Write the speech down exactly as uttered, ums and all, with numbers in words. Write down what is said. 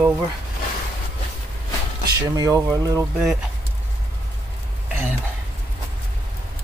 Over, shimmy over a little bit, and.